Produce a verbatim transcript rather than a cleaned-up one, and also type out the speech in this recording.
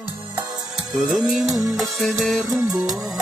Todo mi mundo se derrumbó.